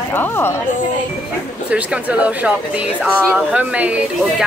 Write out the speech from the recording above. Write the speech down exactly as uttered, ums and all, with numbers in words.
So just come to a little shop. These are homemade organic.